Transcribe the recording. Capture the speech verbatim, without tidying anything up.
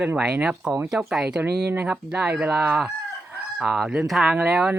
ลื่อนไหวนะครับของเจ้าไก่ตัวนี้นะครับ ได้เวลา อ่าเดินทางแล้ว